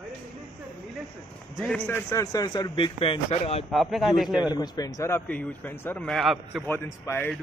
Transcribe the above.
जी sir sir sir sir big fan sir. आज आपने कहाँ देख लिया मेरे को? Huge fan sir, आपके huge fan sir, मैं आपसे बहुत इंस्पायर्ड।